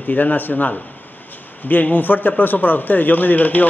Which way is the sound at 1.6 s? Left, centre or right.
Left.